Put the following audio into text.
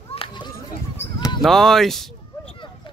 Nice.